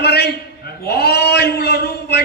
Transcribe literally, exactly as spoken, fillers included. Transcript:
வரை வாய் உளரும்.